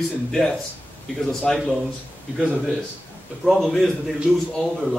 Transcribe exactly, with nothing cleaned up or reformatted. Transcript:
In deaths because of cyclones, because of this. The problem is that they lose all their